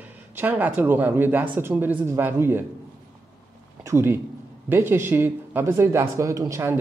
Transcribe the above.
چند قطره روغن روی دستتون بریزید و روی توری بکشید و بذارید دستگاهتون چند.